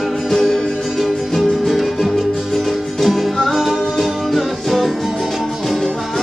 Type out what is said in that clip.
(no speech)